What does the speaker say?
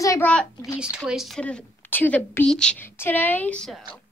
I brought these toys to the beach today, so.